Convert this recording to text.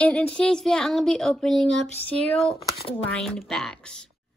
And in today's video, I'm going to be opening up cereal blind bags.